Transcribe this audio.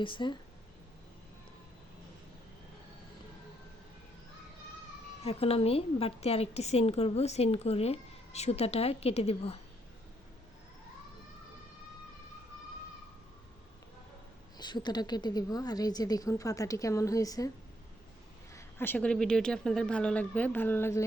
এখন আমি বাড়তি আরেকটি চেন করব, চেন করে সুতাটা কেটে দেব। সুতাটা কেটে দিব। আর এই যে দেখুন পাতাটি কেমন হয়েছে। আশা করি ভিডিওটি আপনাদের ভালো লাগবে। ভালো লাগলে।